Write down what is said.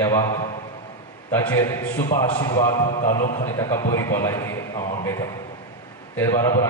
देवाक ताचेर सुबा आशिर्वाद घालूंक आनी ताका बरी भलायकी हांव आपयता. ते बराबर.